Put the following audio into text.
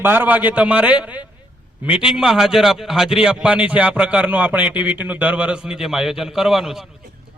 12 વાગે તમારે મીટિંગમાં હાજરી આપવાની છે. આ પ્રકારનું આપણે એક્ટિવિટીનું દર વર્ષની જેમ આયોજન કરવાનું છે.